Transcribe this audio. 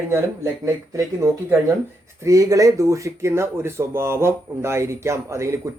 കഴിഞ്ഞാലും ലഗ്നത്തിലേക്ക് നോക്കിക്കഴിഞ്ഞാലും സ്ത്രീകളെ ദൂഷിക്കുന്ന ഒരു സ്വഭാവം ഉണ്ടായിരിക്കാം, അല്ലെങ്കിൽ.